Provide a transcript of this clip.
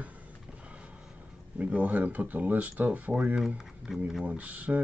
Let me go ahead and put the list up for you. Give me 1 sec.